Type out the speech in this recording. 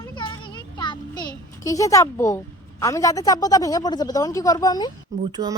কিসে চাপবো? আমি যাতে চাপবো তা ভেঙে পড়ে যাবে, তখন কি করবো আমি? ভুটু।